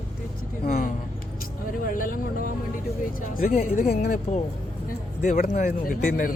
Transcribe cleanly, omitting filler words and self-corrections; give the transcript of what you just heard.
അവര് വെള്ളമെല്ലാം കൊണ്ടുപോകാൻ വേണ്ടിട്ട് ഉപയോഗിച്ച. ഇതൊക്കെ എങ്ങനെ ഇപ്പോൾ ഇത് എവിടെ നിന്നായിരുന്നു കിട്ടിയിട്ടുണ്ടായിരുന്നു?